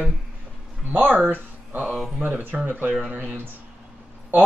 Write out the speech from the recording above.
Marth! Uh-oh, we might have a tournament player on our hands.